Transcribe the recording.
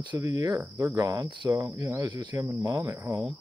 Of the year. They're gone, so, you know, it's just him and mom at home.